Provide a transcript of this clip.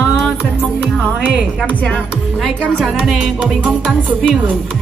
哦，陈梦玲哦，嘿，感谢，来感谢咱的吴明峰董事长。